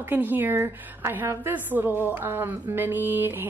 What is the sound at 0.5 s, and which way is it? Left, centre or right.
Speech, right.